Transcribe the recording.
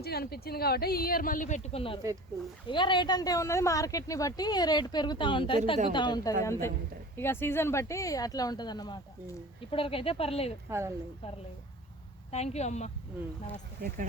మంచిగా అనిపించింది కాబట్టి ఈ ఇయర్ మళ్ళీ పెట్టుకున్నారు. పెట్టుకున్నాం. ఇక రేట్ అంటే ఉన్నది, మార్కెట్ ని బట్టి రేట్ పెరుగుతూ ఉంటది, తగ్గుతూ ఉంటది, అంతే. ఇక సీజన్ బట్టి అట్లా ఉంటది అన్నమాట. ఇప్పటివరకు అయితే పర్లేదు. పర్వాలేదు. పర్లేదు. Thank you అమ్మ, నమస్తే. ఎక్కడ?